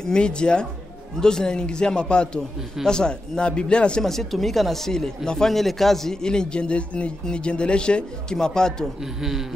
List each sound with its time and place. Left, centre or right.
0.0 s speech: centre
4.0 s speech: centre
9.0 s speech: centre